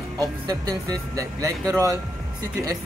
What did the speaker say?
Of substances like glycerol, citric acid.